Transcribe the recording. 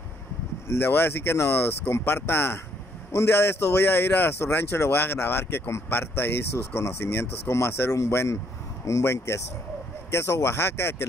Le voy a decir que nos comparta. Un día de esto voy a ir a su rancho y le voy a grabar que comparta ahí sus conocimientos, cómo hacer un buen queso. Queso Oaxaca, que